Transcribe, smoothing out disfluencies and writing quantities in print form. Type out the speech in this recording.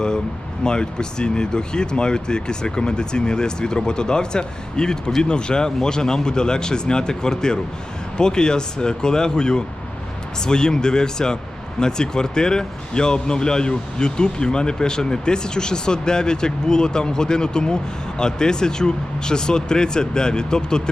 Мають постійний дохід, мають якийсь рекомендаційний лист від роботодавця, і відповідно вже може нам буде легше зняти квартиру. Поки я з колегою своїм дивився на ці квартири, я обновляю YouTube, і в мене пише не 1609, як було там годину тому, а 1639. Тобто